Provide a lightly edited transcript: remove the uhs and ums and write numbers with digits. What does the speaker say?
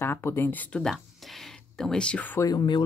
Tá podendo estudar. Então, este foi o meu